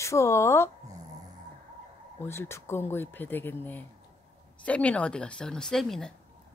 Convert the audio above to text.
추워? 옷을 두꺼운 거 입혀야 되겠네. 쌤이는 어디 갔어? 그럼 쌤이는?